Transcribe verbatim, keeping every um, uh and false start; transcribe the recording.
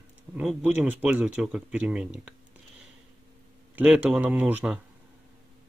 Ну, будем использовать его как переменник. Для этого нам нужно